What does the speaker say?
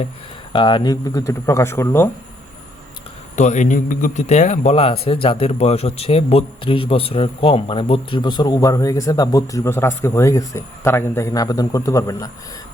নিয়োগ বিজ্ঞপ্তিটি প্রকাশ করলো। তো এই নিয়োগ বিজ্ঞপ্তিতে বলা আছে যাদের বয়স হচ্ছে 32 বছরের কম, মানে 32 বছর ওভার হয়ে গেছে বা 32 বছর আজকে হয়ে গেছে, তারা কিন্তু এখানে আবেদন করতে পারবেন না।